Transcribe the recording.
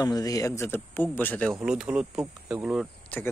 মধ্যে দেখি এক জাতের পোক বসে থাকে, হলুদ হলুদ পোক, এগুলোর থেকে।